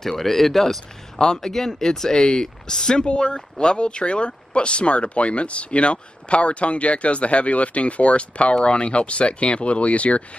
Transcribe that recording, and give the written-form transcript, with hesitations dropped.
To it. It does. Again, it's a simpler level trailer, but smart appointments. You know, the power tongue jack does the heavy lifting for us. The power awning helps set camp a little easier.